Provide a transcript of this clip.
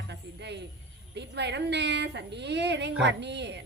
ก็สิได้ติดไว้น้ำแน่สันดีในงวดนี้